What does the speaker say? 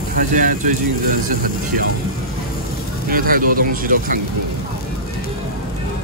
他现在最近真的是很挑，因为太多东西都看过。